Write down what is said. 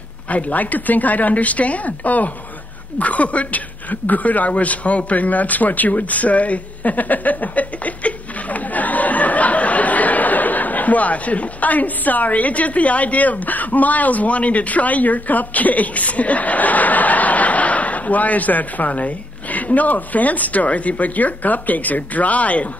I'd like to think I'd understand. Oh, good, good. I was hoping that's what you would say. What? I'm sorry. It's just the idea of Miles wanting to try your cupcakes. Why is that funny? No offense, Dorothy, but your cupcakes are dry and